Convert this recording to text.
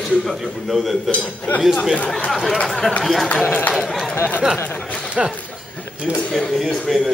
Sure that people know that. But he has been.